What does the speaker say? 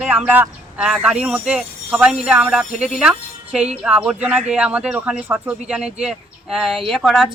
আমরা গাড়ির মধ্যে সবাই মিলে আমরা ফেলে দিলাম। সেই আবর্জনা গিয়ে আমাদের ওখানে স্বচ্ছ অভিযানের যে ইয়ে করা আছে।